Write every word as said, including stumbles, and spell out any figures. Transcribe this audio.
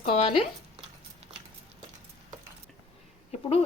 కోవాలి. ఇప్పుడు.